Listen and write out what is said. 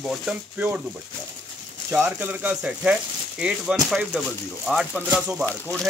Bottom, pure दुपट्टा, 4 colour का set है। 81500, 81500 bar code है।